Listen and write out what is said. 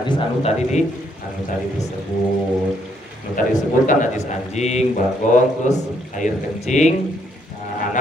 Najis anu tadi disebut. Anu tadi disebutkan najis anjing, bagong, terus air kencing, nah, anak.